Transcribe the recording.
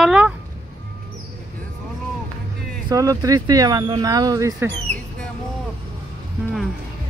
¿Solo? Solo, triste y abandonado, dice.